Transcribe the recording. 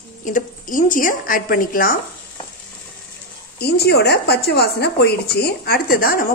இந்த இஞ்சியை ஆட் பண்ணிக்கலாம். இஞ்சியோட பச்சை வாசனை போயிடுச்சு. அடுத்ததான் நம்ம